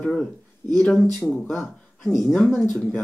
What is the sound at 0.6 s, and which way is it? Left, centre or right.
Speech, left.